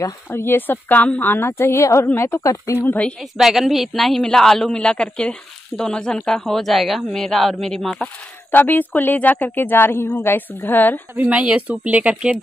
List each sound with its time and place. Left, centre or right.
0.3 s speech: left
1.5 s a woman's voice: left
3.2 s speech: centre
8.5 s speech: left
11.1 s speech: centre